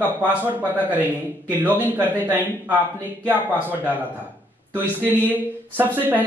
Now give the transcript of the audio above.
का पासवर्ड पता करेंगे कि लॉगिन करते टाइम आपने क्या पासवर्ड डाला था। तो इसके लिए सबसे पहले